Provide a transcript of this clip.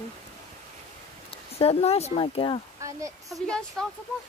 Is that nice, my girl? And it's Have you guys started off?